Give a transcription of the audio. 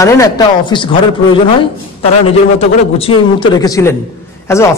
জানেন একটা অফিস ঘরের প্রয়োজন হয়, তারা নিজের মতো করে গুছিয়ে এই মুহূর্তে রেখেছিলেন অ্যাজ এ।